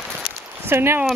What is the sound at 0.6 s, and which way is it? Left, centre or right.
Speech, right.